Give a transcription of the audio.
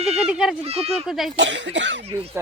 कधी कधी करायचं, खूप लवकर जायचं.